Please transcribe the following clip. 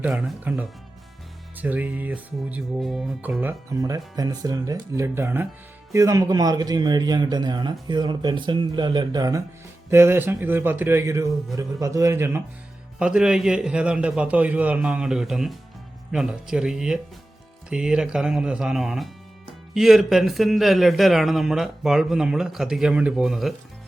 ലെഡാണ് കണ്ടോ, ചെറിയ സൂചി പോണക്കുള്ള നമ്മുടെ പെൻസിലിന്റെ ലെഡാണ്. ഇത് നമുക്ക് മാർക്കറ്റിൽ മേടിക്കാൻ കിട്ടുന്നതാണ്. ഇത് നമ്മുടെ പെൻസിലിന്റെ ലെഡാണ്. ഇത് ഏകദേശം ഇതൊരു 10 രൂപയ്ക്ക് ഒരു 10-15 എണ്ണം 10 രൂപയ്ക്ക് ഏതാണ്ട് 10ഓ 20 എണ്ണം അങ്ങോട്ട് കിട്ടുന്നു. കണ്ടോ, ചെറിയ തീരെ കനം കുറഞ്ഞ സാധനമാണ്. ഈ ഒരു പെൻസിലിന്റെ ലെഡിലാണ് നമ്മുടെ ബൾബ് നമ്മൾ കത്തിക്കാൻ വേണ്ടി പോകുന്നത്.